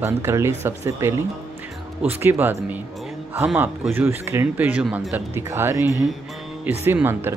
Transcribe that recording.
बंद कर ले सबसे पहले। उसके बाद में हम आपको जो स्क्रीन पे जो मंत्र दिखा रहे हैं, इसी मंत्र।